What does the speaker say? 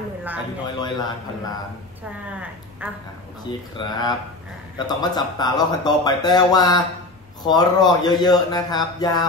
หมื่นล้าน อายุน้อยร้อยล้านพันล้าน ใช่อ่ะ อ่ะโอเคครับ อ่ะ ก็ต้องมาจับตารอกันต่อไปแต่ว่าขอร้องเยอะๆนะครับอย่า